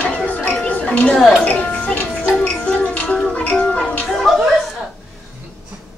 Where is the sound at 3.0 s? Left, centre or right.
Centre.